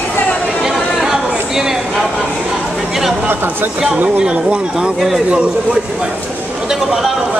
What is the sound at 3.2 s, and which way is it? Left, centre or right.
Speech, right.